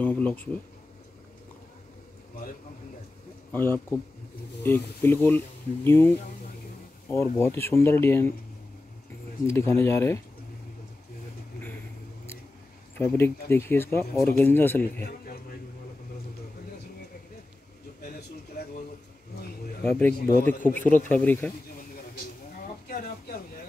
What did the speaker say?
Blogs में। आज आपको एक बिल्कुल न्यू और बहुत ही सुंदर डिजाइन दिखाने जा रहे हैं। फैब्रिक देखिए इसका, ऑर्गेन्जा सिल्क है। फैब्रिक बहुत ही खूबसूरत फैब्रिक है।